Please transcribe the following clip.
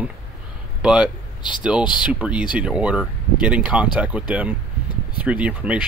But still super easy to order. Get in contact with them through the information.